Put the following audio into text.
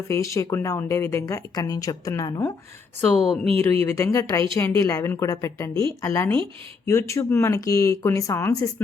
Face చేయకుండా ఉండే విధంగా ఇక్కడ నేను చెప్తున్నాను. సో మీరు ఈ విధంగా ట్రై చేయండి, 11 కూడా పెట్టండి. అలానే యూట్యూబ్ మనకి కొన్ని సాంగ్స్ ఇస్తుంది.